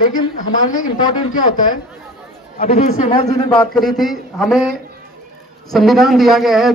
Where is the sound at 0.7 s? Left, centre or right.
Centre.